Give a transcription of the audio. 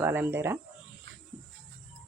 దేవాలయం దగ్గర.